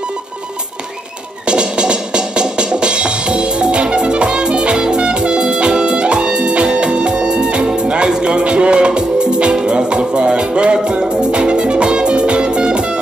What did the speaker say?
Nice control, Rastafari birthday.